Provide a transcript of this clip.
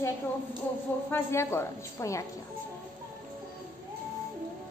É que eu vou fazer agora. Deixa eu pôr aqui, ó.